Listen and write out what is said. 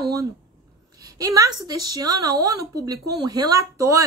ONU. Em março deste ano, a ONU publicou um relatório.